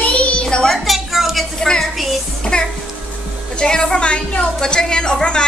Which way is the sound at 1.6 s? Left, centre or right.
Centre.